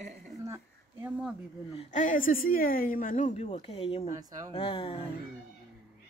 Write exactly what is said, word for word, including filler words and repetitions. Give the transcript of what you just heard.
Na yɛma biribi nom. Eh, sisi yɛ yi ma nom bi wɔ kaa yi mu. Ah.